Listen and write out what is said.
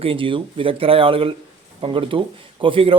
ചെയ്തു. വിദഗ്ധരായ ആളുകൾ പങ്കെടുത്തു. കോഫി.